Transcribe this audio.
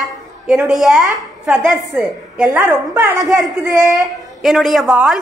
என்னுடைய ஃபெதர்ஸ் எல்லாம் ரொம்ப அழகா இருக்குது. என்னுடைய வால்.